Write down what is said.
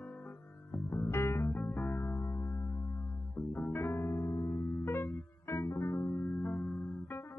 (no speech)